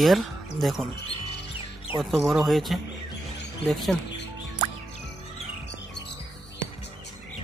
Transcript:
এর দেখুন কত বড় হয়েছে, দেখছেন?